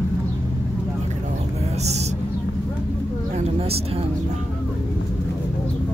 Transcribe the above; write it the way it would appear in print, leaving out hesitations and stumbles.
Look at all this. And an S10.